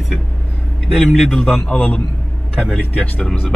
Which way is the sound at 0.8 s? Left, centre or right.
Centre.